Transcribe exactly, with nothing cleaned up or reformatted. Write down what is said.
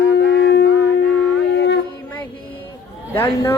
மானாய தீமஹி தன்னோ.